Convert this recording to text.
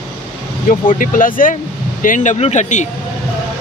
जो 40 प्लस है 10W30।